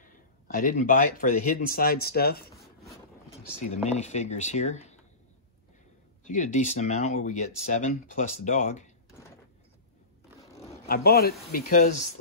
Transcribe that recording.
I didn't buy it for the hidden side stuff. You see the minifigures here. You get a decent amount where we get 7 plus the dog. I bought it because